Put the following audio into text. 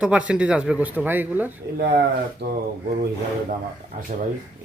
কত পার্সেন্টেজ আসবে গোস্ত ভাই এগুলোর? এলা তো গরু হিসাবে দাম আসে ভাই।